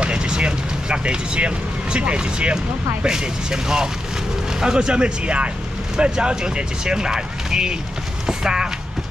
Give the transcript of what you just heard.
块1000，6块1000，7块1000，8块1000块。啊，阁啥物食的？欲食就块1000来，1、3。